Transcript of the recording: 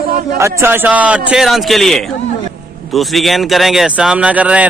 अच्छा shot 6 run के लिए। दूसरी गेंद करेंगे, सामना कर रहे हैं।